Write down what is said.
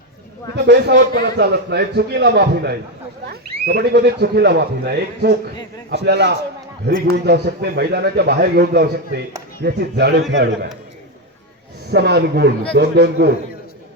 तिथे बेसावतपणा चालत नाही, चुकीला माफी नाही. कबड्डीमध्ये चुकीला माफी नाही. एक चूक आपल्याला घरी घेऊन जाऊ शकते, मैदानाच्या बाहेर घेऊन जाऊ शकते, याची जाणीव खेळाडू नाही. समान गुण, 2-2 गुण.